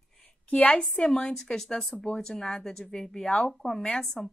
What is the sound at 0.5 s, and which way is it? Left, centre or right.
Speech, left.